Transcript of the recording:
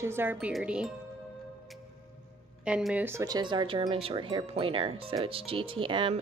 Is our Beardie, and Moose, which is our German Shorthair Pointer. So it's GTM